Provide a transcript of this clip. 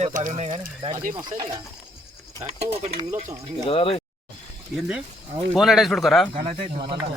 Phone అడేసి పెట్టుకోరా.